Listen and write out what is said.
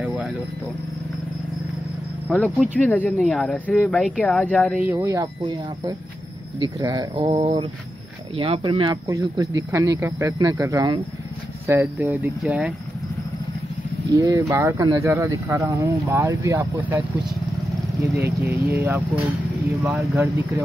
हुआ है दोस्तों, मतलब कुछ भी नज़र नहीं आ रहा है, सिर्फ बाइकें आ जा रही है वही आपको यहाँ पर दिख रहा है। और यहाँ पर मैं आपको जो कुछ दिखाने का प्रयत्न कर रहा हूँ, शायद दिख जाए। ये बाहर का नज़ारा दिखा रहा हूँ, बाहर भी आपको शायद कुछ, ये देखिए, ये आपको ये बाहर घर दिख रहे।